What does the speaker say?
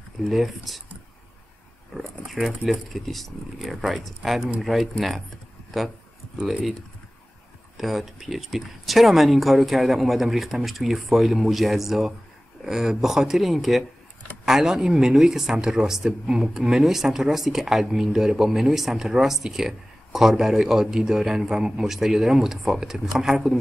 left href left که دیگه right، admin right nav dot blade.php. چرا من این کارو کردم؟ اومدم ریختمش توی یه فایل مجزا؟ به خاطر اینکه الان این منوی که سمت راست، منوی سمت راستی که ادمین داره با منوی سمت راستی که کاربرای عادی دارن و مشتری دارن متفاوته. می‌خوام هر کدوم.